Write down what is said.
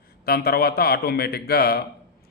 దాని తర్వాత ఆటోమేటిక్గా.